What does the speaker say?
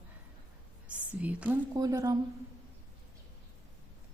Світлим кольором.